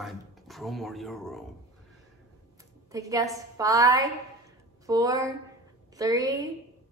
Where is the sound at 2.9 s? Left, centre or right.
Centre.